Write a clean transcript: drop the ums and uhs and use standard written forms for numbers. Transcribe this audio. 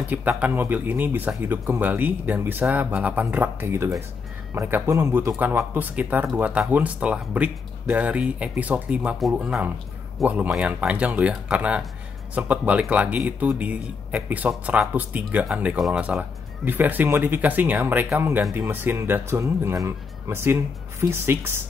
Menciptakan mobil ini bisa hidup kembali dan bisa balapan drag kayak gitu guys. Mereka pun membutuhkan waktu sekitar 2 tahun setelah break dari episode 56. Wah, lumayan panjang tuh ya, karena sempat balik lagi itu di episode 103-an deh kalau nggak salah. Di versi modifikasinya, mereka mengganti mesin Datsun dengan mesin V6.